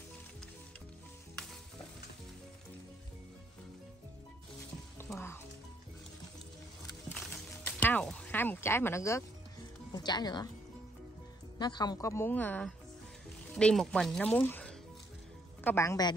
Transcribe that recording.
Wow. Ao, hái một trái mà nó rớt một trái nữa. Nó không có muốn đi một mình, nó muốn có bạn bè.